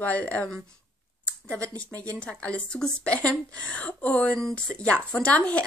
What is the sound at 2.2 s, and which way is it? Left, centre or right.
A woman's voice, centre.